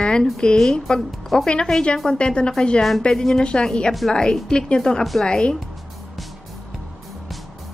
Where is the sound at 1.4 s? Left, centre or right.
Centre.